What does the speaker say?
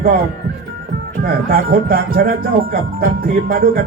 ก็ ต่างคนต่างชนะเจ้ากับตันทีมมาด้วยกัน